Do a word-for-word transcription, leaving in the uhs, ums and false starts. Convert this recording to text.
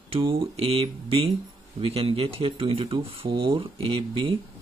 two A B, we can get here two into two, four A B.